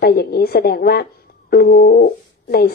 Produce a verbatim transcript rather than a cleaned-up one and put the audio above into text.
ไปอย่างนี้แสดงว่ารู้ใน